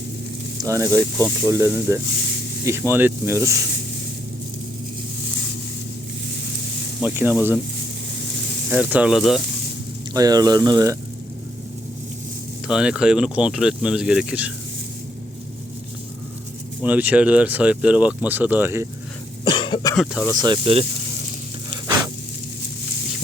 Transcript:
Tane kayıp kontrollerini de ihmal etmiyoruz. Makinamızın her tarlada ayarlarını ve tane kaybını kontrol etmemiz gerekir. Buna biçer sahipleri bakmasa dahi tarla sahipleri.